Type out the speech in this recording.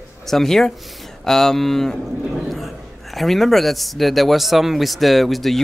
Some here. I remember that there was some with the.